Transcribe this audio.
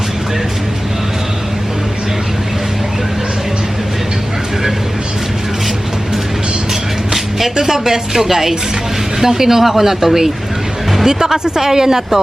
Ito the best to, guys. Itong kinuha ko na to, wait. Dito kasi sa area na to,